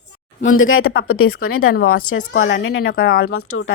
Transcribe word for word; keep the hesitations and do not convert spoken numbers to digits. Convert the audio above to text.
ముందుగా అయితే పప్పు తీసుకొని దాన్ని వాష్ చేసుకోవాలండి. నేను ఒక ఆల్మోస్ట్ టూ.